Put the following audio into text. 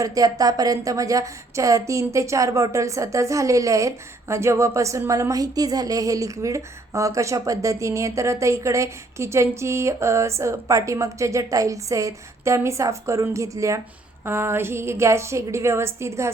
करते. आत्तापर्यंत माझ्या 3 ते 4 बॉटल्स आता झालेल्या आहेत, जेव्हापासून मला माहिती झाले हे लिक्विड कशा पद्धतीने. तर आता इकडे किचनची पाठीमागच्या ज्या टाईल्स आहेत त्या मी साफ करून घेतल्या. ही गॅस शेगडी व्यवस्थित घास.